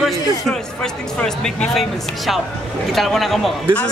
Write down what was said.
First things first, make me famous. Shout. This is.